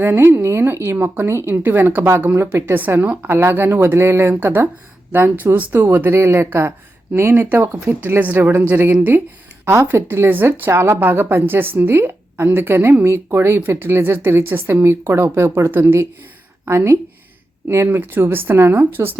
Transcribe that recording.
కానీ నేను ఈ మొక్కని ఇంటి వెనక భాగంలో పెట్టేశాను. అలాగని వదిలేయలేము కదా, దాన్ని చూస్తూ వదిలేయలేక నేనైతే ఒక ఫెర్టిలైజర్ ఇవ్వడం జరిగింది. ఆ ఫెర్టిలైజర్ చాలా బాగా పనిచేసింది. అందుకనే మీకు కూడా ఈ ఫెర్టిలైజర్ తెలియచేస్తే మీకు కూడా ఉపయోగపడుతుంది అని నేను మీకు చూపిస్తున్నాను.